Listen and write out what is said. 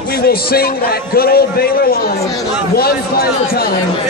We will sing that good old Baylor line one final time.